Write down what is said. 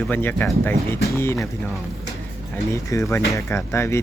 บรรยากาศใต้เวทีนะพี่น้อง อันนี้คือบรรยากาศใต้เว